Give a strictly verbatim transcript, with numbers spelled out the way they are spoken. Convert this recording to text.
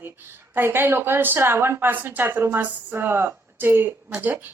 काही काही लोक श्रावण पासून चातुर्मास चे म्हणजे.